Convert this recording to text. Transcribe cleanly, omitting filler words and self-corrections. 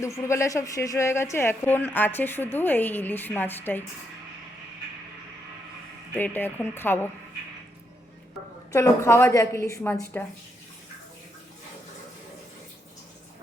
দুপুরবেলায় সব শেষ হয়ে গেছে, এখন আছে শুধু এই ইলিশ মাছটাই। তো এটা এখন খাবো। চলো খাওয়া যাক ইলিশ মাছটা।